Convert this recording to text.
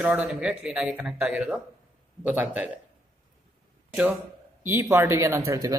Rod ನಿಮಗೆ ಕ್ಲೀನಾಗಿ connect ಆಗಿರೋದು ಗೊತ್ತಾಗ್ತಾ ಇದೆ. ಈ ಪಾರ್ಟಿಗೆ ಏನಂತ ಹೇಳ್ತೀವಿ?